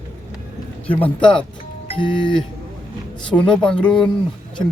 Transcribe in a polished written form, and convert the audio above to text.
जे म्हणतात की सोनं पांघरून.